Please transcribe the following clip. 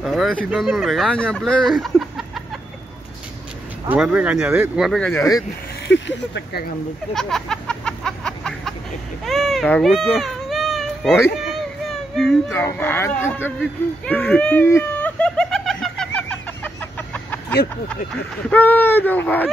A ver si no nos regañan, plebe. Buen regañadet, buen regañadet. Está cagando. ¿A gusto? ¿Hoy? No manches, Chapito. Ay, no manches.